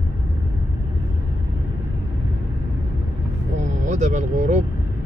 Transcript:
دابا الغروب.